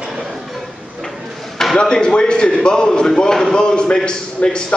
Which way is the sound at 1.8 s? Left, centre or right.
Left.